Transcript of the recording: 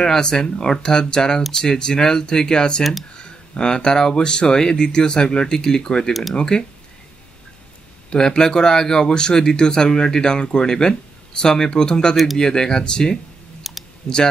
আছেন, অর্থাৎ যারা হচ্ছে জেনারেল থেকে আছেন, তারা অবশ্যই দ্বিতীয় সার্কুলারটি ক্লিক করে দেবেন। ওকে, তো অ্যাপ্লাই করার আগে অবশ্যই দ্বিতীয় সার্কুলারটি ডাউনলোড করে নেবেন। সো আমি প্রথমটাতে দিয়ে দেখাচ্ছি। যারা